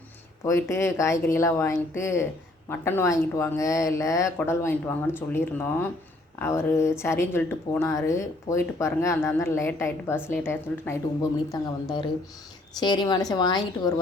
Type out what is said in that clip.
போயிட்டு காய்கறியெல்லாம் வாங்கிட்டு மட்டன் வாங்கிட்டு வாங்க, இல்லை குடல் வாங்கிட்டு வாங்கன்னு சொல்லியிருந்தோம். அவர் சரின்னு சொல்லிட்டு போனார். போயிட்டு பாருங்கள், அந்த அந்த லேட் ஆகிட்டு, பஸ் லேட் ஆகிட்டு சொல்லிட்டு நைட்டு 9 மணிக்கு தாங்க வந்தார். சரி மனுஷன் வாங்கிட்டு வருவார்.